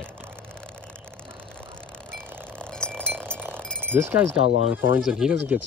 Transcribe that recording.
This guy's got long horns and he doesn't get